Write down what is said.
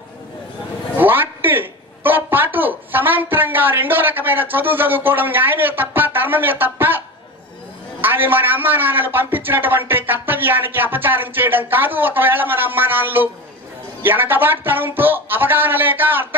వాటితో పాటు సమాంతరంగా రెండో రకమైన చదువు చదువుకోవడం న్యాయమే తప్ప, ధర్మమే తప్ప, అది మన అమ్మా నాన్నలు పంపించినటువంటి కర్తవ్యానికి అపచారం చేయడం కాదు. ఒకవేళ మన అమ్మా నాన్నలు వెనకబాటుతనంతో అవగాహన లేక అర్థం